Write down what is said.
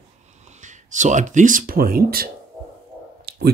So at this point, we